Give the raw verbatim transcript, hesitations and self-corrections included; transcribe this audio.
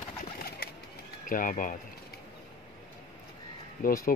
क्या बात है दोस्तों।